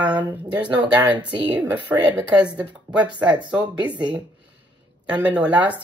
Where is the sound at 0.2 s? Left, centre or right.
Centre.